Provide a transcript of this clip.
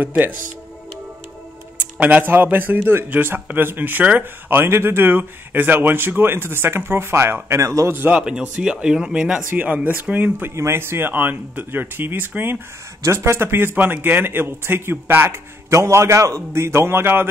With this. And that's how I basically do it. Just ensure all you need to do is that once you go into the second profile and it loads up, and you'll see, you may not see it on this screen, but you may see it on your TV screen. Just press the PS button again. It will take you back. Don't log out. Don't log out of